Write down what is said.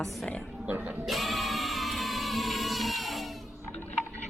왔어요.